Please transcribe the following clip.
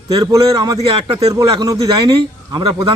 তেরপোলের আমাদেরকে একটা তেরপোল এখন অবধি দেয়নি। আমরা প্রধান।